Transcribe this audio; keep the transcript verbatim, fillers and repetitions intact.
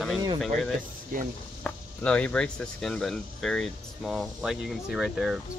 I mean, finger there. Skin. No, he breaks the skin, but very small. Like you can see right there, it's